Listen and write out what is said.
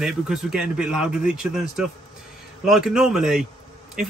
Because we're getting a bit loud with each other and stuff. Like normally, if